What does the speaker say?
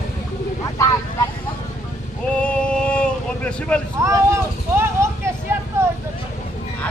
ও ও বেশি বলছি। ও ও কেশিয়ার তো ওই জন্য।